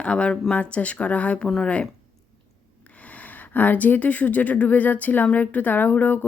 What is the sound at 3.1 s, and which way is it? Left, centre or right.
Speech, left.